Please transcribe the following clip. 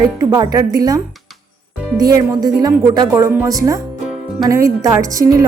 একটু বাটার দিলাম, দিয়ে এর মধ্যে দিলাম গোটা গরম মশলা, মানে ওই দারচিনি,